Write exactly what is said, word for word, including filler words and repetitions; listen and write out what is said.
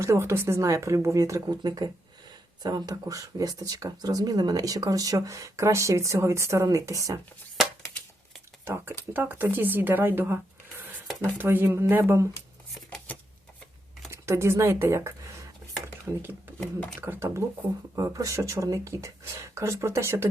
Можливо, хтось не знає про любовні трикутники. Це вам також вісточка. Зрозуміли мене? І що кажуть, що краще від цього відсторонитися. Так, так, тоді зійде райдуга над твоїм небом. Тоді, знаєте, як чорний кіт, мгм, карта блоку. Е, Про що чорний кіт? Кажуть про те, що тоді.